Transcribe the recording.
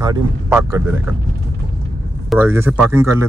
गाड़ी पार्क कर देने का। तो जैसे पार्किंग कर लेते।